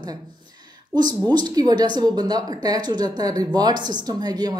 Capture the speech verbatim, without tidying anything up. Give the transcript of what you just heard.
है। उस बूस्ट की वजह से वो बंदा अटैच हो जाता है। रिवार्ड सिस्टम है ये।